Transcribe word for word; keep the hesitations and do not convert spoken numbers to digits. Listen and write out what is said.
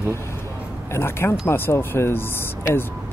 And I count myself as, as